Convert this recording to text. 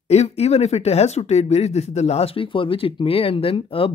Even if it has to trade bearish, this is the last week for which it may, and then a